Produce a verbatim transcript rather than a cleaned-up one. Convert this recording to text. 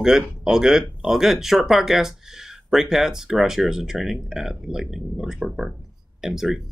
Good, all good, all good. Short podcast. Brake pads, Garage Heroes in Training at Lightning Motorsport Park, M three.